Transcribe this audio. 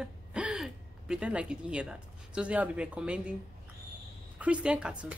Pretend like you didn't hear that. So today I'll be recommending Christian cartoons.